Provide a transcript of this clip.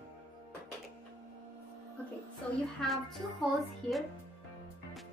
Okay, so you have two holes here.